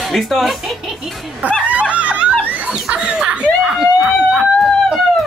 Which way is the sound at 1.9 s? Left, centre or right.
Right.